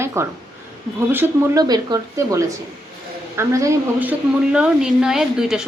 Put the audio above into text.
করো। ভবিষ্যৎ মূল্য বের করতে বলেছে। আমরা জানি ভবিষ্যৎ মূল্য নির্ণয়ের দুইটা।